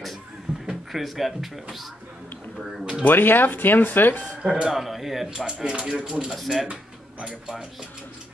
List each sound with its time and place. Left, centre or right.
0.5 s a sound: centre
0.9 s speech: centre
3.0 s speech: left
4.4 s speech: right
4.6 s speech: centre
5.3 s speech: centre
6.3 s speech: centre